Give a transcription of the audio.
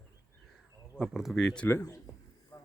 അപ്പുറത്ത് ബീച്ചിൽ.